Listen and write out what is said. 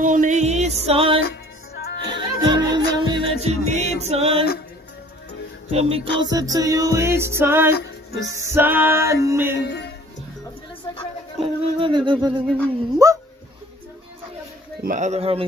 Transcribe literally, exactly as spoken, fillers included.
On the east side. Tell me that you need time. Get me closer to you each time. Beside me. My other homie.